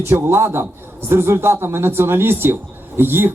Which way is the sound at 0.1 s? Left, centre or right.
Right.